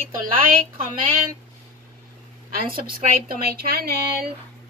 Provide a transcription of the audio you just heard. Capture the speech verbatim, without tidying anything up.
To like, comment, and subscribe to my channel.